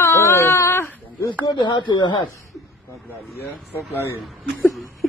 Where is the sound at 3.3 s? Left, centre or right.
Left.